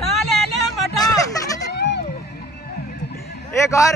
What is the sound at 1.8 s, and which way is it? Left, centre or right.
Music, left.